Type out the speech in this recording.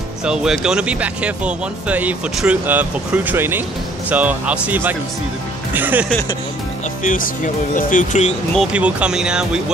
So we're going to be back here for 1:30 for crew training. So I'll see if I can see a few crew, more people coming now. We